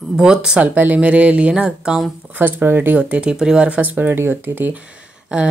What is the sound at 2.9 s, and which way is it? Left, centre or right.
Speech, right.